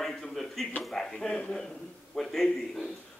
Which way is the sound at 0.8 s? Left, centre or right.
Centre.